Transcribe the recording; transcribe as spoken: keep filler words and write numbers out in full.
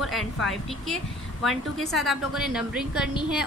And five, ठीक है। One two के साथ आप लोगों ने नंबरिंग करनी है।